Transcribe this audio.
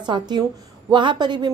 आती हूँ, वहाँ पर ही भी।